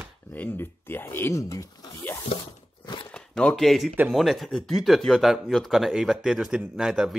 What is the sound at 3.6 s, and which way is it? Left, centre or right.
Speech, centre.